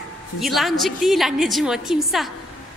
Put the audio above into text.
Yılancık değil anneciğim o, timsah.